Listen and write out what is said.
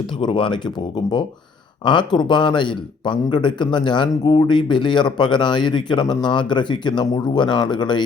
കുർബാനയ്ക്ക് പോകുമ്പോൾ ആ കുർബാനയിൽ പങ്കെടുക്കുന്ന ഞാൻ കൂടി ബലിയർപ്പകനായിരിക്കണമെന്ന് ആഗ്രഹിക്കുന്ന മുഴുവൻ ആളുകളെ.